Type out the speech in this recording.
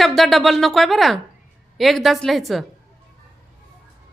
शब्द डबल नकोय बरं, एकदाच लिहायचं.